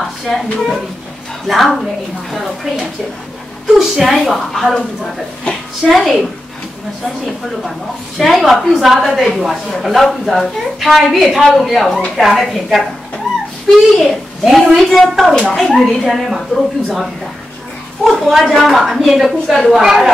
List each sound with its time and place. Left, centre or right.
0.0 s a woman's voice: centre
3.7 s a woman's voice: centre
4.7 s speech: centre
5.5 s a woman's voice: centre
8.2 s a woman's voice: centre
18.3 s a woman's voice: centre